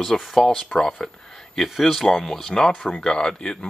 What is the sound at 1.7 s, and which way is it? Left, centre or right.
Speech, centre.